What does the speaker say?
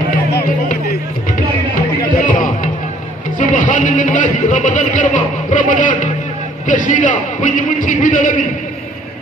Subhanallahi, Ramadan Garba, Ramadan da shida kun yi minti 2.5.